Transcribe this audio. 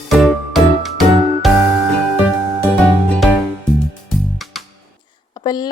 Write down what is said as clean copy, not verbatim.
അപ്പോൾ.